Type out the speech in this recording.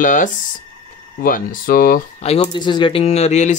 plus 1. So I hope this is getting really